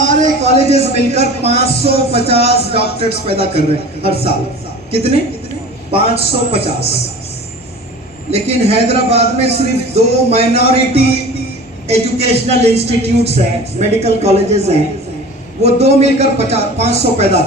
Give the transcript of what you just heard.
सारे कॉलेजेस मिलकर 550 डॉक्टर्स पैदा कर रहे हैं हर साल। कितने? 550। लेकिन हैदराबाद में सिर्फ दो minority educational institutes हैं, मेडिकल कॉलेजेस हैं, वो दो मिलकर 500 पैदा।